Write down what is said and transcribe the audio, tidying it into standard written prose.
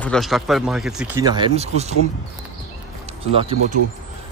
Von der Stadtwald mache ich jetzt hier kein Geheimnis groß drum. So nach dem Motto,